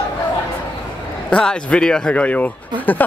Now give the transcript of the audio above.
Ah, it's video, I got you all.